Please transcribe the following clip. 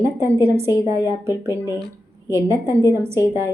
என்ன தந்திரம் செய்தாய் ஆப்பிள் பெண்ணே, என்ன தந்திரம் செய்தாய்?